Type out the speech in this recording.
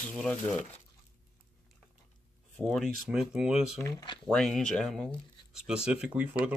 This is what I got. 40 Smith & Wesson range ammo, specifically for the